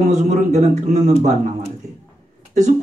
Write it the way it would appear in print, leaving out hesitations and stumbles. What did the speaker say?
መዝሙርን ገለን ቅድሚ ምባልና ማለት እዩ። እዚ።